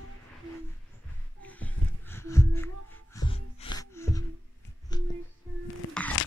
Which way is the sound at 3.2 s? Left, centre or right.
Centre.